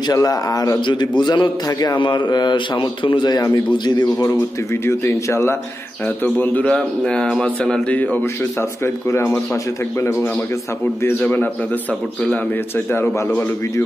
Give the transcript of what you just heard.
ইনশাল্লাহ। আর যদি বোঝানোর থাকে আমার সামর্থ্য অনুযায়ী আমি বুঝিয়ে দেবো পরবর্তী ভিডিওতে ইনশাল্লাহ। তো বন্ধুরা, আমার চ্যানেলটি অবশ্যই সাবস্ক্রাইব করে আমার পাশে থাকবেন এবং আমাকে সাপোর্ট দিয়ে যাবেন। আপনাদের সাপোর্ট পেলে আমি এর চাইতে আরো ভালো ভালো ভিডিও।